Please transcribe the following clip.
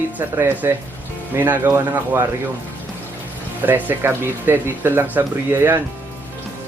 Sa 13, may nagawa ng aquarium. 13 Cavite, dito lang sa Bria yan.